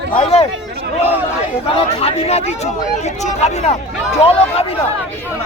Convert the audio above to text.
ওখানে খাবি না কিছু, কিচ্ছু খাবি না, জলও খাবি না।